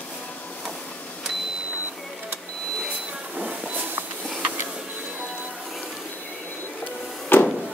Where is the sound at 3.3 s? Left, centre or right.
Right.